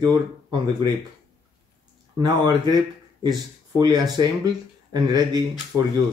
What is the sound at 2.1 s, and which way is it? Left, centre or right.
Speech, centre.